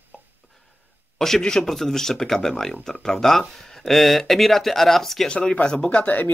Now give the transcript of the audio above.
80% wyższe PKB mają, prawda? Emiraty Arabskie, szanowni Państwo, bogate